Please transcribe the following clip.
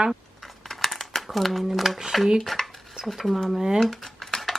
Kolejny boksik. Co tu mamy?